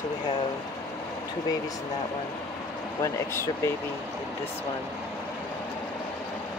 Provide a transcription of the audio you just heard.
So we have two babies in that one, one extra baby in this one.